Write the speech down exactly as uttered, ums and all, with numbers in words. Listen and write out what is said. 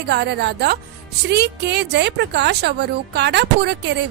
ಗಾರರಾದ Shri K Jayaprakash ಅವರು ಕಾಡಾಪುರ ಕೆರೆ.